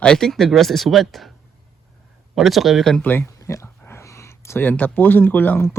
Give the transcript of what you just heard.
I think the grass is wet. But it's okay, we can play. Yeah. So yan, tapusin ko lang.